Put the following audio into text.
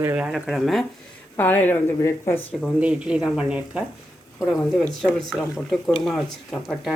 வியாழக்கிழமை காலையில் வந்து பிரேக்ஃபாஸ்ட்டுக்கு வந்து இட்லி தான் பண்ணியிருக்கேன். கூட வந்து வெஜிடபிள்ஸ்லாம் போட்டு குருமா வச்சுருக்கேன்.